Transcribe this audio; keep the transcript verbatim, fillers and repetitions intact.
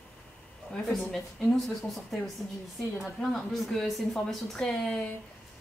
Ouais, faut s'y mettre. Et nous, c'est parce qu'on sortait aussi du lycée, il y en a plein, hein, parce que c'est une formation très.